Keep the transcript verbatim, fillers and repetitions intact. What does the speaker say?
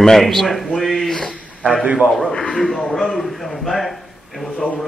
Meadows. He went way Out Duval Road. Duval Road and coming back and was over.